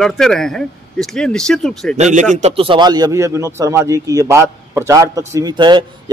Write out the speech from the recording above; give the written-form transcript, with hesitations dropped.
लड़ते रहे हैं, इसलिए निश्चित रूप से नहीं। लेकिन तब तो सवाल यह भी है विनोद शर्मा जी कि ये बात प्रचार तक सीमित है।